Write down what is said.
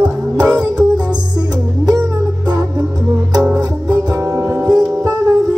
Aminin ko na sa'yo, hindi na nagkaganto. Babalik, babalik, babalik.